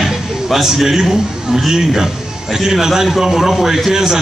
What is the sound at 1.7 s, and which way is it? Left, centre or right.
A man's voice, centre.